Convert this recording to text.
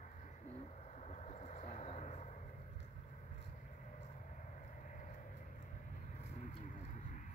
الحين نحط الساعة.